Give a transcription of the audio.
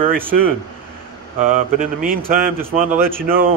Very soon. But in the meantime, just wanted to let you know